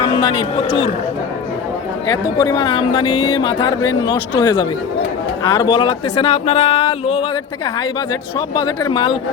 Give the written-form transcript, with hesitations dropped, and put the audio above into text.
আমদানি প্রচুর, এত পরিমাণ আমদানি মাথার ব্রেন নষ্ট হয়ে যাবে। আর বলা লাগতেছে না, আপনারা লো বাজেট থেকে হাই বাজেট সব বাজেটের মাল।